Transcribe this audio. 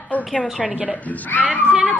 Oh, Cam was trying to get it. I have 10